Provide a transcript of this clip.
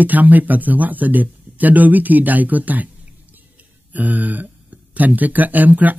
ทำให้ปัสสาวะเสด็จจะโดยวิธีใดก็ได้ ท่านจะกระแอมกระ